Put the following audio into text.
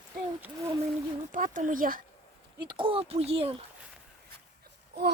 Те от во, ми її лопатами я відкопуємо.